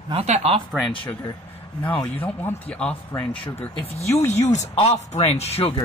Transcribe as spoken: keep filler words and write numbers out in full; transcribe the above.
Not that off-brand sugar. No, you don't want the off-brand sugar. If you use off-brand sugar,